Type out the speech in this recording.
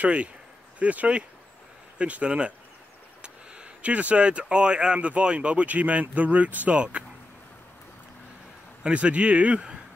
Tree. See this tree? Interesting, isn't it? Jesus said, I am the vine, by which he meant the rootstock. And he said, you